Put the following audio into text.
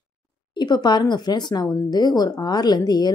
இப்போ பாருங்கள் ஃப்ரெண்ட்ஸ், நான் வந்து ஒரு 6லேருந்து 7